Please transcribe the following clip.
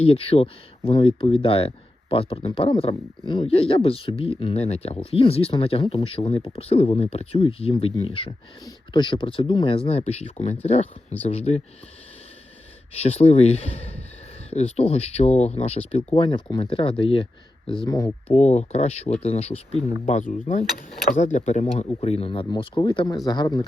І якщо воно відповідає паспортним параметрам, ну, я би собі не натягував. Їм, звісно, натягну, тому що вони попросили, вони працюють, їм видніше. Хто що про це думає, знає, пишіть в коментарях. Завжди щасливий з того, що наше спілкування в коментарях дає змогу покращувати нашу спільну базу знань задля перемоги України над московитами, загарбниками.